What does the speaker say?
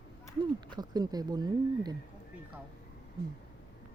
นู่นเขาขึ้นไปบนนู่นเด่น ปีนเขา อืม